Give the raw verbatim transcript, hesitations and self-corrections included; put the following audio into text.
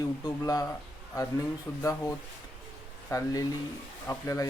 यूट्यूबला अर्निंगसुद्धा होत चाललेली आपल्याला.